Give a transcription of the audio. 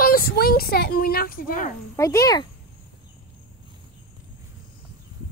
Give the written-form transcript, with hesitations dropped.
On the swing set and we knocked it down. Right there.